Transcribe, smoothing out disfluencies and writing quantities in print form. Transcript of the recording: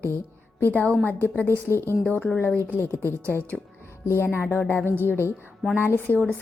പിതാവ് മധ്യപ്രദേശിലെ ഇൻഡോറിലുള്ള വീട്ടിലേക്ക് തിരിച്ചയച്ചു. ലിയനാർഡോ ഡാവിഞ്ചിയുടെ മൊണാലിസയോട്.